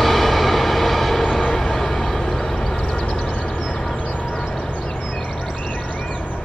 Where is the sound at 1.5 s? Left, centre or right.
Centre.